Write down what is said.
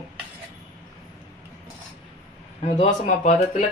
நம்ம தோசை மாவு பதத்தில்.